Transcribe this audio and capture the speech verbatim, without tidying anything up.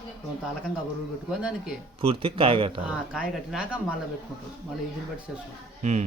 కొంత అలకంగా బరువు పెట్టుకొని దానికి పూర్తి కాయ కట్టాలి. ఆ కాయ కట్టినాక మళ్ళీ పెట్టుకుంటారు. మళ్ళీ ఇదిని బట్టి చేసుకుంటారు. ఉమ్.